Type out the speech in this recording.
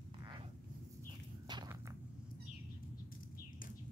(no speech)